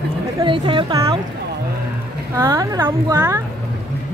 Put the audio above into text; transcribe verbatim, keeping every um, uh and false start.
Mày cứ đi theo tao. Ờ, nó đông quá.